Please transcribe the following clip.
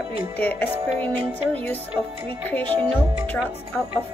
With the experimental use of recreational drugs out of